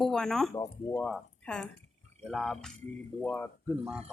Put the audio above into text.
บัวเนาะ ดอกบัว ค่ะ เวลามีบัวขึ้นมา